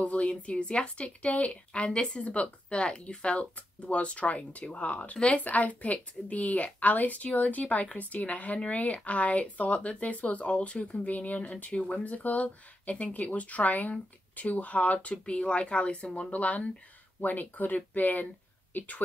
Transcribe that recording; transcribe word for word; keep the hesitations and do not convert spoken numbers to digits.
Overly enthusiastic date, and this is a book that you felt was trying too hard. For this, I've picked the Alice duology by Christina Henry. I thought that this was all too convenient and too whimsical. I think it was trying too hard to be like Alice in Wonderland when it could have been a twist.